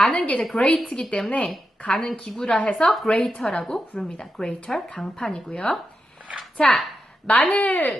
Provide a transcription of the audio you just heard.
가는 게 이제 grate이기 때문에 가는 기구라 해서 grater라고 부릅니다. Grater, 강판이고요. 자, 마늘.